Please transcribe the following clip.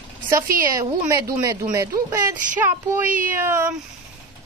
Să fie umed, umed, umed, umed și apoi.